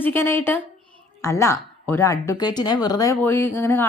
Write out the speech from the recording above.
ആലോചിക്കാനായിട്ട്? അല്ല, ഒരു അഡ്വക്കേറ്റിനെ വെറുതെ പോയി ഇങ്ങനെ.